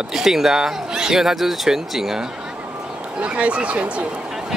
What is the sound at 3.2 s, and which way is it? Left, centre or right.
Speech, right.